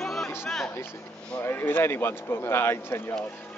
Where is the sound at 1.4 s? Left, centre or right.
Left.